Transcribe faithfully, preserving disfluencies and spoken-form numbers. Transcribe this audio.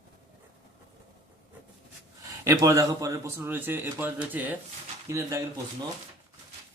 এরপর দেখো পরের প্রশ্ন রয়েছে, এরপর রয়েছে তিনের দাগের প্রশ্ন।